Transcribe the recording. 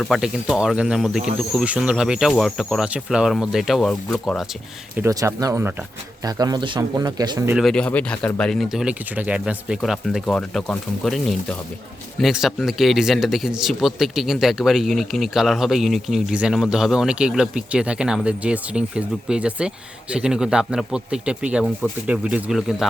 পাটে কিন্তু অর্গানজার মধ্যে কিন্তু খুবই সুন্দরভাবে এটা ওয়ার্কটা করা আছে, ফ্লাওয়ারের মধ্যে এটা ওয়ার্কগুলো করা আছে। এটা হচ্ছে আপনার ওড়নাটা। ঢাকার মধ্যে সম্পূর্ণ cash on delivery হবে। ঢাকার বাইরে নিতে হলে কিছু টাকা অ্যাডভান্স পে করে আপনাদেরকে অর্ডারটা কনফার্ম করে নিয়ে নিতে হবে। নেক্সট আপনাদেরকে এই ডিজাইনটা দেখিয়ে দিচ্ছি। প্রত্যেকটি কিন্তু একেবারে unique unique colour হবে, ইউনিক ইউনিক ডিজাইনের মধ্যে হবে। অনেকে এগুলো পিক চেয়ে থাকেন, আমাদের যে setting Facebook page আছে সেখানে কিন্তু আপনারা প্রত্যেকটা পিক এবং প্রত্যেকটা ভিডিওসগুলো কিন্তু।